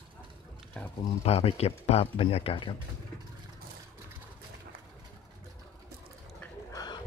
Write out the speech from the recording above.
ผมพาไปเก็บภาพบรรยากาศครับ